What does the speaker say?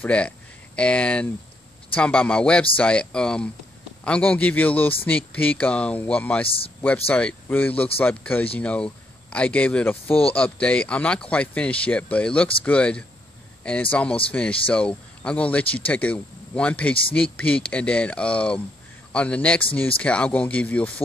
For that. And talking about my website, I'm going to give you a little sneak peek on what my website really looks like because, you know, I gave it a full update. I'm not quite finished yet, but it looks good and it's almost finished. So I'm going to let you take a one-page sneak peek, and then on the next newscast, I'm going to give you a full